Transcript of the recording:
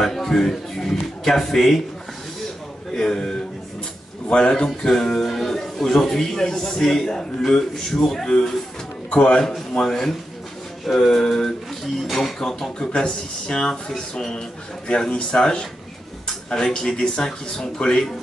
Que du café. Voilà, donc aujourd'hui c'est le jour de Kohan, moi-même, qui donc en tant que plasticien fait son vernissage avec les dessins qui sont collés.